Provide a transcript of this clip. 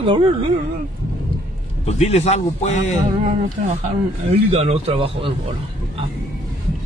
Pues diles algo, pues. Ah, cabrón, no trabajaron. Élida no trabajó ahora. Ah.